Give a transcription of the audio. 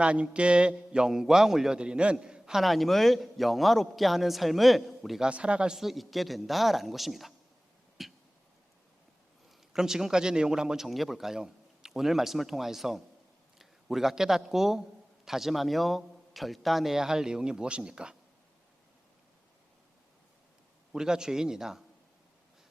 하나님께 영광 올려드리는, 하나님을 영화롭게 하는 삶을 우리가 살아갈 수 있게 된다라는 것입니다. 그럼 지금까지의 내용을 한번 정리해 볼까요? 오늘 말씀을 통해서 우리가 깨닫고 다짐하며 결단해야 할 내용이 무엇입니까? 우리가 죄인이나